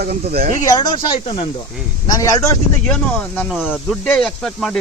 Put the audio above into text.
ಈಗ 2 ವರ್ಷ ಆಯ್ತು ನಂದು. ನಾನು 2 ವರ್ಷದಿಂದ ಏನು ನಾನು ದುಡ್ಡೇ ಎಕ್ಸ್ಪೆಕ್ಟ್ ಮಾಡಿ.